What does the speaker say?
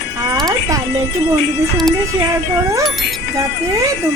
আর পারলে একটু বন্ধুদের সঙ্গে শেয়ার করো, যাতে।